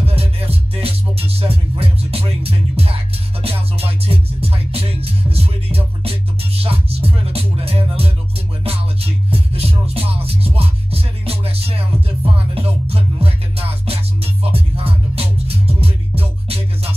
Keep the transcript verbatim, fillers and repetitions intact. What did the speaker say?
In Amsterdam, smoking seven grams of green, then you pack a thousand white teens in tight jeans. It's really unpredictable shots, critical to analytical analogy. Insurance policies, why? Said he know that sound, and then find a note. Couldn't recognize, blast him the fuck behind the ropes. Too many dope niggas I.